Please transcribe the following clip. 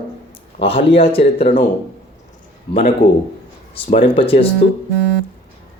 అహల్యా చరిత్రను మనకు స్మరింపచేస్తూ.